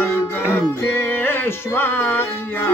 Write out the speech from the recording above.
پیشوا.